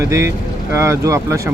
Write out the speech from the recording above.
मध्ये जो आपला.